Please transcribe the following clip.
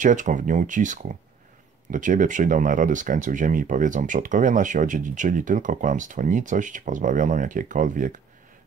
Ucieczką w dniu ucisku. Do ciebie przyjdą narody z krańców ziemi i powiedzą: przodkowie nasi odziedziczyli tylko kłamstwo, nicość pozbawioną jakiejkolwiek